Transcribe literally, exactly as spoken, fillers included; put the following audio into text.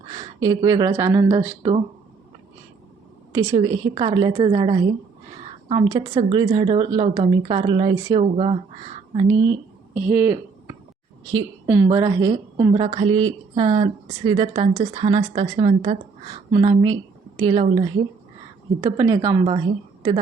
एक वेगळाच आनंद असतो. ते शेव हे कारल्याचं झाड आहे. आमच्यात सगळी झाडं लावतो आम्ही, कारला, शेवगा. आणि हे ही उंबर आहे. उंबराखाली श्रीदत्तांचं स्थान असतं असे म्हणतात, म्हणून आम्ही ते लावलं आहे. इथं पण एक आंबा आहे. ते.